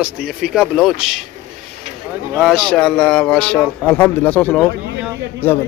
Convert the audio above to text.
ہستی افیقہ بلوچ۔ ماشاءاللہ، ماشاءاللہ۔ الحمدللہ، تساں سناؤ؟ زبردست۔